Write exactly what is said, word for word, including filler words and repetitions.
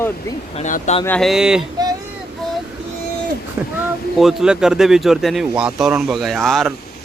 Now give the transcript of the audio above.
वरती आणि आता आम्ही आहे पोहोचलो कर्दे बीचवरती आणि वातावरण बघा यार.